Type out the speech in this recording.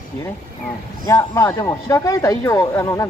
っていうね。うん、いや、まあでも開かれた以上、なん